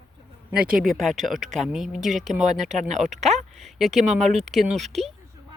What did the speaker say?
Na ciebie patrzy oczkami. Widzisz, jakie ma ładne czarne oczka? Jakie ma malutkie nóżki?